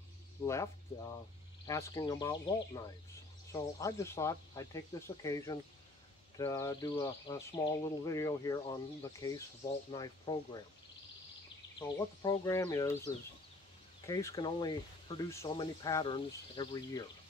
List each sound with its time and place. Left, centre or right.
0.5 s speech: centre
12.2 s speech: centre